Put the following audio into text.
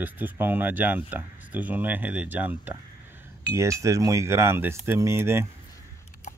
Esto es para una llanta, esto es un eje de llanta. Y este es muy grande, este mide.